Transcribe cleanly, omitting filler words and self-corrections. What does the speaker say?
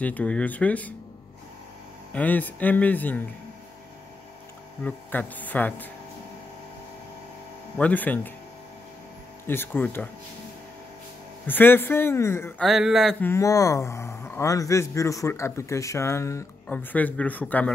To use this, and it's amazing. Look at that. What do you think? It's good. The thing I like more on this beautiful application of this beautiful camera.